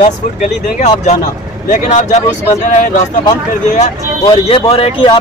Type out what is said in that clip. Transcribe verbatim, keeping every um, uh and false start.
दस फुट गली देंगे, आप जाना। लेकिन आप जब उस बंदे ने रास्ता बंद कर दिया और ये बोल रहे कि आप।